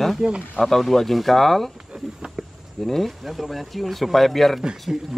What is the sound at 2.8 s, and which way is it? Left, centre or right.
Speech, centre.